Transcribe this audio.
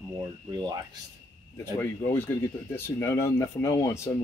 More relaxed. That's why you've always got to get the. That's now from now on, sun.